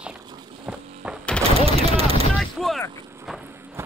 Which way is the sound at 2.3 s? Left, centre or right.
Centre.